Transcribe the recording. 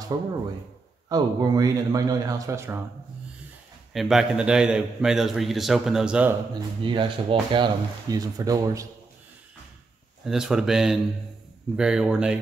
Where were we? Oh, when we were eating at the Magnolia House restaurant. And back in the day, they made those where you could just open those up and you'd actually walk out them, use them for doors. And this would have been very ornate.